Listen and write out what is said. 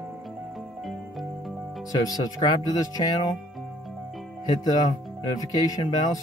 So subscribe to this channel, hit the notification bell.